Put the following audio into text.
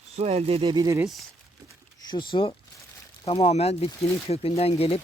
Su elde edebiliriz. Şu su tamamen bitkinin kökünden gelip